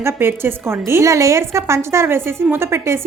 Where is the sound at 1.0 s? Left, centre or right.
Right.